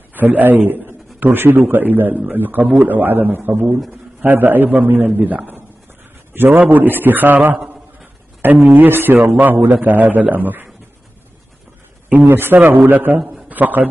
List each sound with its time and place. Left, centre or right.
0.1 s a man's voice: right
8.6 s a man's voice: right
12.1 s a man's voice: right